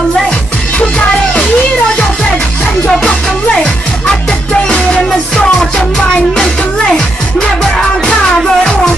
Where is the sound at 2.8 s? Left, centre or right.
Centre.